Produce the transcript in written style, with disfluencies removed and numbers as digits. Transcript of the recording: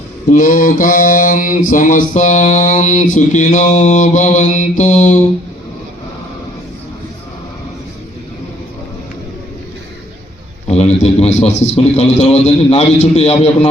లోకాం సమస్తాం సుఖినో భవంతు. అలానే దీర్ఘమైన శ్వాస తీసుకుని కళ్ళు తెరవద్దండి. నాభి చుట్టూ 51.